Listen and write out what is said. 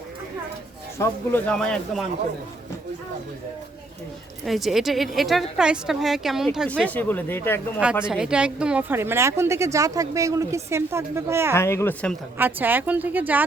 সবগুলো জামাই একদম আনকমন। এই যে এটার প্রাইসটা ভাইয়া কেমন থাকবে? শেষে বলে দিই, এটা একদম অফারে। আচ্ছা, এটা একদম অফারে, মানে এখন থেকে যা থাকবে এগুলো কি সেম থাকবে ভাইয়া? হ্যাঁ, এগুলো সেম থাকবে। আচ্ছা, এখন থেকে যা।